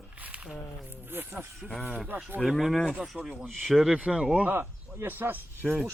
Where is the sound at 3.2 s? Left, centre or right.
Right.